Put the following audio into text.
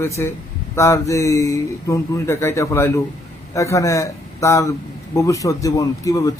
হয়েছে, তার যে টুনটুনিটা কাইটা ফেলাইলো, এখানে তার ভবিষ্যৎ জীবন কিভাবে।